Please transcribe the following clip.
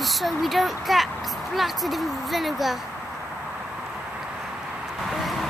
So we don't get splattered in vinegar.